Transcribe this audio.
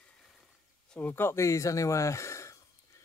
So we've got these anywhere.